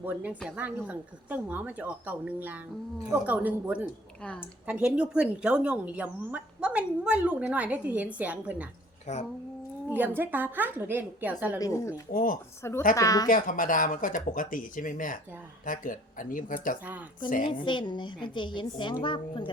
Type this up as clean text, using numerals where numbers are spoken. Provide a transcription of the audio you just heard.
บนยังเสียว่างอยู่ข้างตั้งหัวมันจะออก91ลาง โอ้91บน ค่ะ คันเห็นอยู่พื้นเขียวย่องเหลี่ยมมันบ่แม่นว่าลูกน้อยๆได้ที่เห็นแสงเพิ่นน่ะ ครับ เหลี่ยมใช้ตาพาดเลยเด้ลูกแก้วแต่ละลูกเนี่ย โอ้ สะดุด ถ้าเป็น ตา ลูกแก้วธรรมดามันก็จะปกติใช่ไหมแม่ จ้า ถ้าเกิดอันนี้มันก็จะ จ้า เพิ่นมีเส้นเนี่ยเพิ่นจะเห็นแสงวาบเพิ่นก็